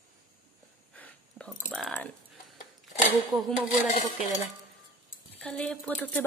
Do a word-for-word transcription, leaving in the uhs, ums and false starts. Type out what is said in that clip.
ଭଗବାନ, କହୁ କହୁ ମୋ ପୁଅଟାକୁ ପକେଇଦେଲା। ଖାଲି ଏ ପୁଅ ତୋତେ।